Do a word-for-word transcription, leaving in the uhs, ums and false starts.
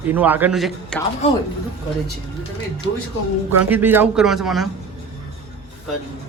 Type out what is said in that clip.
એનું આગળનું જે કામ હોય એ બધું કરે છે. તમે જોઈ શકો. હું અંકિતભાઈ, આવું કરવાનું છે મને. કરી.